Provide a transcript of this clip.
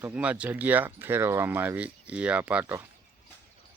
ટૂંકમાં જગ્યા ફેરવવામાં આવી એ આ પાટો.